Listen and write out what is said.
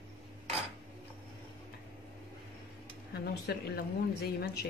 هنعصر الليمون زي ما أنتم.